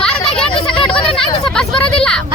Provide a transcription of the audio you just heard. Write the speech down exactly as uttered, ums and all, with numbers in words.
ವಾರದಾಗ ಎರಡು ದಿವಸ ಕರೆಂಟ್ ಬಂದ್ರೆ ನಾಲ್ಕು ದಿವಸ ಬಸ್ ಬರೋದಿಲ್ಲ.